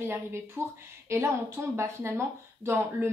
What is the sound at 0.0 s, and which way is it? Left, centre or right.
A woman's voice, right.